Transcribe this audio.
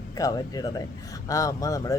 Comment ഇടണേ. ആ അമ്മ നമ്മുടെ.